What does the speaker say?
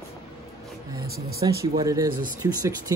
And so essentially what it is is 2/16.